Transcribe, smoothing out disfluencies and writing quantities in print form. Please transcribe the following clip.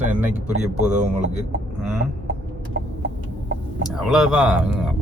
என்னைக்கு புரிய போதோ உங்களுக்கு? அவ்வளோதான்.